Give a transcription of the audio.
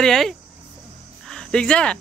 है, ठिक छ।